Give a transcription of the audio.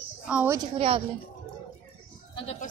А у этих вряд ли. Надо.